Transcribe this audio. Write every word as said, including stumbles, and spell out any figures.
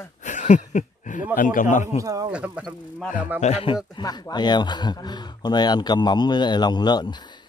Ăn cá mắm. Anh em hôm nay ăn cá mắm với lại lòng lợn.